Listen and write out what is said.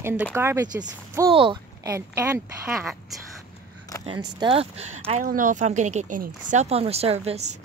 And the garbage is full and packed and stuff. I don't know if I'm gonna get any cell phone service.